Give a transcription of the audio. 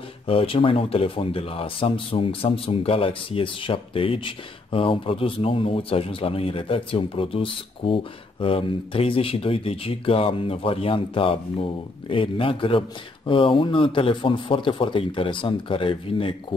Cel mai nou telefon de la Samsung, Samsung Galaxy S7 Edge, un produs nou, nouț ajuns la noi în redacție, un produs cu 32 de giga, varianta E neagră, un telefon foarte, foarte interesant care vine cu